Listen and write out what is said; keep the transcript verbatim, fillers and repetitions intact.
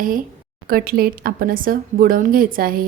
आहे. कटलेट आपण असं बुडवून घ्यायचं आहे.